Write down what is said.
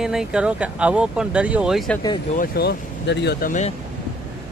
નહીં કરો કે આવો પણ દરિયો હોઈ શકે. જુઓ છો દરિયો તમે.